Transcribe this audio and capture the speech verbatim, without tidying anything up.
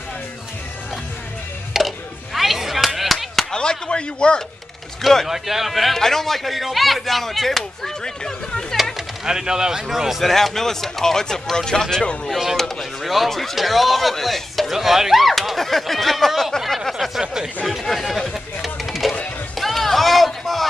Nice, Johnny. I like the way you work. It's good. You like that? I don't like how you don't put it down on the table before you drink it. Come on, sir. I didn't know that was a rule. Is that a half millisecond? Oh, it's a Brochacho rule. You're all over the place. You're all over, you're all over the place. Really? Oh, I didn't go to college. Oh, come on!